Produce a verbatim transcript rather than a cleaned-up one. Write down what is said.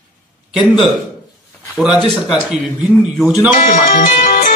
केंद्र और राज्य सरकार की विभिन्न योजनाओं के माध्यम से।